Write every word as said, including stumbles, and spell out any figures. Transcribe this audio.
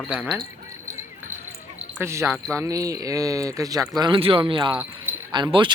Orada hemen. Kaçacaklarını e, kaçacaklarını diyorum ya. Yani boş.